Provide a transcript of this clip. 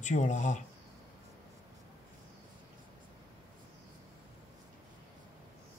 究了哈。